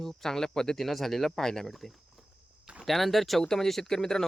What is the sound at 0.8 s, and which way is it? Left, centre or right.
Speech, centre.